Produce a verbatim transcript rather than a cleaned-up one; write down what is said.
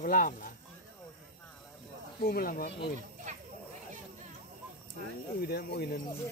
Làm là bu mà làm mà ui ui đấy ui nên.